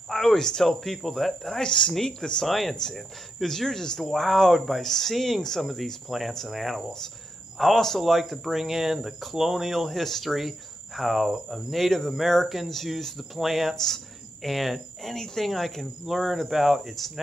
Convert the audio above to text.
I always tell people that I sneak the science in because you're just wowed by seeing some of these plants and animals. I also like to bring in the colonial history, how Native Americans used the plants, and anything I can learn about its